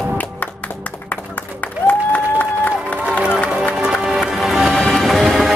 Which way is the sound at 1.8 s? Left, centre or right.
Left.